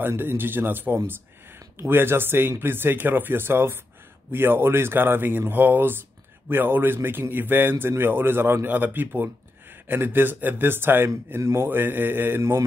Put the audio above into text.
Indigenous forms. We are just saying, please take care of yourself. We are always gathering in halls. We are always making events, and we are always around other people. And at this time, in moment.